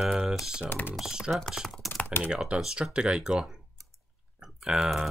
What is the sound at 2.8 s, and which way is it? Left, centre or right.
Speech, centre.